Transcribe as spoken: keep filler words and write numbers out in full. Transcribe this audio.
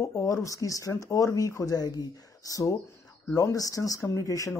और उसकी स्ट्रेंथ और वीक हो जाएगी। So long distance communication.